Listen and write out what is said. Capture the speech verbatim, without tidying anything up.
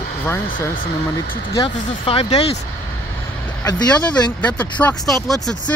Ryan Saturday, Sunday, Monday, Tuesday. Yeah, this is five days. The other thing that the truck stop lets it sit.